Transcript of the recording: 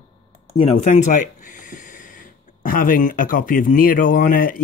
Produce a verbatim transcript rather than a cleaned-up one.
You know, things like having a copy of Nero on it.